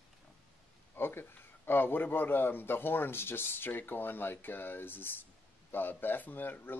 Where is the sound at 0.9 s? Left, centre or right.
Left.